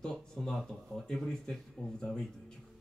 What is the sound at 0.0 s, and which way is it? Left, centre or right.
Speech, centre.